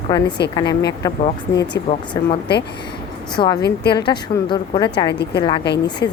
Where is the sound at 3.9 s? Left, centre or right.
Centre.